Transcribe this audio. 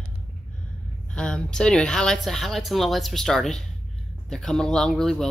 So anyway, highlights and lowlights were started. They're coming along really well.